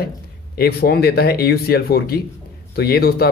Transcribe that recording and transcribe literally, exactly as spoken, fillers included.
एक फॉर्म देता है A U C L four की। तो ये दोस्तों।